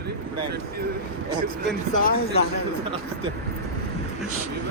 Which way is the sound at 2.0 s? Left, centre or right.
Left.